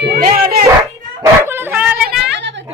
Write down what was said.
গুলো ধরালে না।